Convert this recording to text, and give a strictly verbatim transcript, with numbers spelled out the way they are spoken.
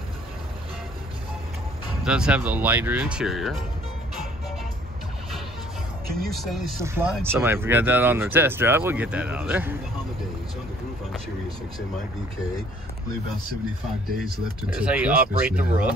It does have the lighter interior. Can you say supply chain? Somebody forgot that on their test drive. We'll get that out of there. The holidays on the Groove on Sirius X M I B K. Only about seventy-five days left until Here's how you operate the Christmas now. roof.